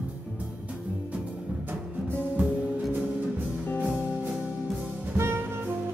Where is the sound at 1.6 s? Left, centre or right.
Right.